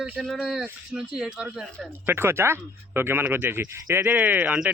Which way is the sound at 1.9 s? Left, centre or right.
Right.